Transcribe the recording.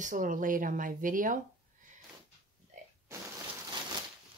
Just a little late on my video.